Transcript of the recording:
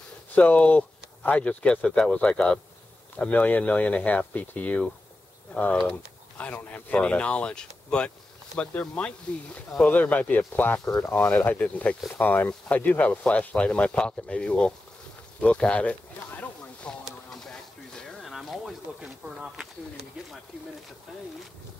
So I just guess that that was like a million, million and a half BTU. I don't have any knowledge, but there might be. Well, there might be a placard on it. I didn't take the time. I do have a flashlight in my pocket. Maybe we'll look at it. Yeah, I don't mind crawling around back through there, and I'm always looking for an opportunity to get my few minutes of fame.